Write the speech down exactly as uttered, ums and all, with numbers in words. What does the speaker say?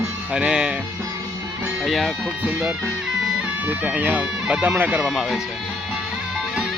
અને અહીંયા ખૂબ સુંદર રીતે અહીંયા વધામણા કરવામાં આવે છે.